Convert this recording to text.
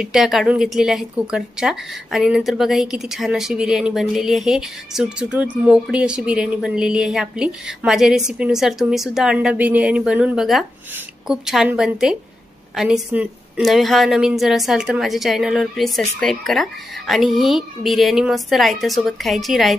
शिट्ट्या काढून घेतलेल्या आहेत कुकरच्या. आणि नंतर बघा ही किती छान अशी बिर्याणी बनलेली आहे, सुटसुटीत मोकळी अशी बिर्याणी बनलेली आहे आपली. माझ्या रेसिपीनुसार तुम्ही सुद्धा अंडा बिर्याणी बनवून बघा, खूप छान बनते. आणि नवीन जर असाल तर माझ्या चॅनलवर प्लीज सबस्क्राईब करा. आणि ही बिर्याणी मस्त रायत्यासोबत खायची.